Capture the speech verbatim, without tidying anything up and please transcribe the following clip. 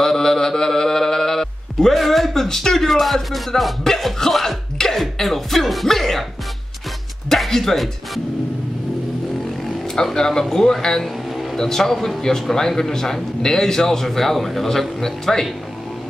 w w w punt studiolights punt n l. Beeld, geluid, game en nog veel meer. Dat je het weet. Oh, daar gaat mijn broer en dat zou goed Jos Colijn kunnen zijn. Er is zelfs een vrouw mee, dat was ook met twee.